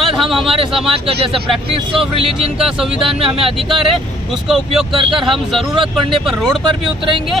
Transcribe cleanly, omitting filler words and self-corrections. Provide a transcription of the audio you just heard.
हम हमारे समाज का जैसे practice of religion का संविधान में हमें अधिकार है, उसका उपयोग कर कर हम ज़रूरत पड़ने पर रोड पर भी उतरेंगे।